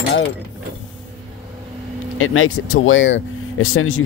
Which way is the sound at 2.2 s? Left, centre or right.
Left.